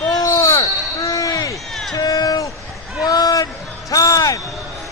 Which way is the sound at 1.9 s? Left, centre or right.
Left.